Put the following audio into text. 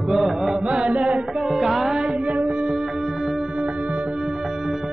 கோமல காயம்.